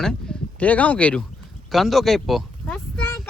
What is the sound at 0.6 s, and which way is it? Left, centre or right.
Speech, centre.